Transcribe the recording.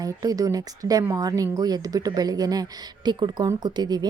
Night. ಇದು next day morning ಎದ್ಬಿಟ್ಟು ಬೆಳಿಗ್ಗೆನೆ ಟೀ ಕುಡ್ಕೊಂಡು ಕೂತಿದ್ದೀವಿ.